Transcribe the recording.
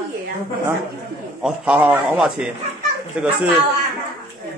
啊，哦，好好，王宝琴，这个是。